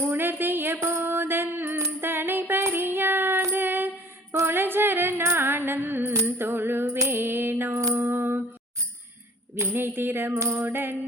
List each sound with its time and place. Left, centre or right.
0.0 s a sound: right
0.8 s music: right
1.0 s mantra: right
2.0 s music: right
2.6 s child singing: right
3.5 s mantra: right
4.4 s singing: right
5.2 s music: right
7.9 s mantra: right
9.6 s a sound: right